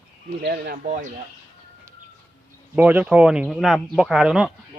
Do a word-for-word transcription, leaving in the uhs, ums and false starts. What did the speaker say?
มีแล้วในน้ำบ่อเห็นแล้ว บ่จักทอนี่น้ำบ่ขาดแล้วเนาะ